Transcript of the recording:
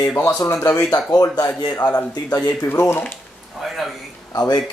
Vamos a hacer una entrevista corta al artista JP Bruno. A ver.